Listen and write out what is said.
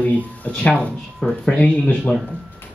A challenge for any English learner.